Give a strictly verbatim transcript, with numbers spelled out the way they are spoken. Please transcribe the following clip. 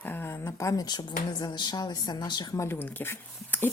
На пам'ять, щоб вони залишалися наших малюнків. І